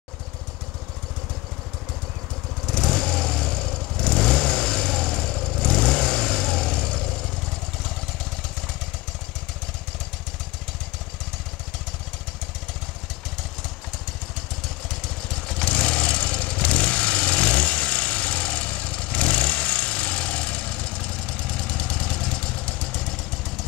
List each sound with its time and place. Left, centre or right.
2.6 s vehicle: centre
14.9 s vehicle: left